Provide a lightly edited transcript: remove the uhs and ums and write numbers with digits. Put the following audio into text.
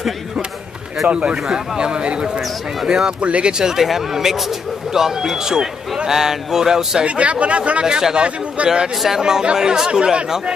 It's all fine. Good man. You're my very good friend. अभी हम आपको लेके चलते हैं mixed dog breed show and वो रहा है उस साइड पे। Let's check out. We are at Saint Mount Mary School right now.